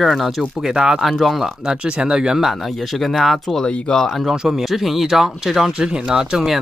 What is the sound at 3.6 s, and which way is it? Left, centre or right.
Speech, centre.